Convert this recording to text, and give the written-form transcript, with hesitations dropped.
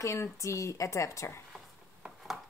In the adapter.